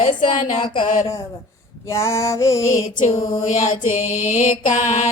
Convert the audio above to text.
દર્શન કરવા આવે છું. આજે.